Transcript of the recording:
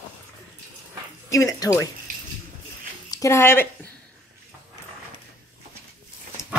Give me that toy. Can I have it?